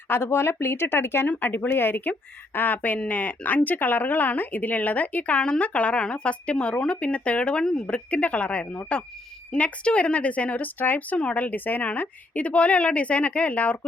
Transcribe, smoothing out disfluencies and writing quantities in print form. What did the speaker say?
അതുപോലെ പ്ലീറ്റ് ഇട്ടടിക്കാനും അടിപൊളിയായിരിക്കും. പിന്നെ 5 കളറുകളാണ് ഇതിലുള്ളത്. ഈ കാണുന്ന കളറാണ് ഫസ്റ്റ് മെറൂണ്, പിന്നെ തേർഡ് വൺ ബ്രിക്കിന്റെ കളറായിരുന്നു കേട്ടോ. നെക്സ്റ്റ് വരുന്ന ഡിസൈൻ ഒരു സ്ട്രൈപ്സ് മോഡൽ ഡിസൈനാണ്. ഇതുപോലെയുള്ള ഡിസൈനൊക്കെ എല്ലാവർക്കും.